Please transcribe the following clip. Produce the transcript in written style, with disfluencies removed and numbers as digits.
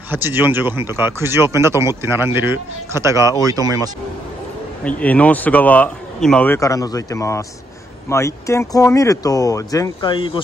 8時45分とか9時オープンだと思って並んでる方が多いと思います。はい、ノース側、今上から覗いてます。まあ一見こう見ると前回ご